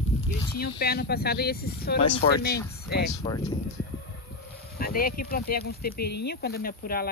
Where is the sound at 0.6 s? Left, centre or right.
Left.